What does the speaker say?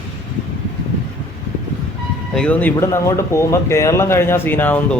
എനിക്ക് തോന്നുന്നു ഇവിടെ നിന്ന് അങ്ങോട്ട് പോകുമ്പോൾ കേരളം കഴിഞ്ഞാൽ സീനാവും.